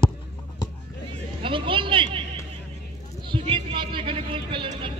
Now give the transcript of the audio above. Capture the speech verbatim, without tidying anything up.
এবং গোল নেই। সুজিত মাত্র এখানে গোল পেলেন না।